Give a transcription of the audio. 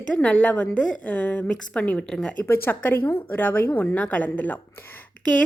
நல்லா வந்து மிக்ஸ் பண்ணி விட்டுருங்க. இப்போ சர்க்கரையும் ரவையும் ஒன்றா கலந்துடலாம்.